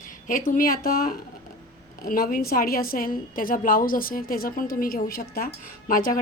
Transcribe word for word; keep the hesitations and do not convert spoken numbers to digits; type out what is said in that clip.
हे तुम्ही आता नवीन साडी असेल, त्याचा ब्लाऊज असेल, त्याचं पण तुम्ही घेऊ शकता. माझ्याकडे.